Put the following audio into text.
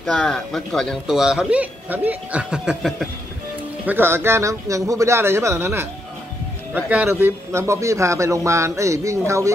ก้าเมื่อก่อนยังตัวเท่านี้เท่านี้ เมื่อก่อนอาก้านะยังพูดไม่ได้เลยใช่ป่ะตอนนั้นอ่ะ อาก้าเดี๋ยวพี่น้ำบ๊อบบี้พาไปโรงพยาบาลเอ้ยวิ่งเข้า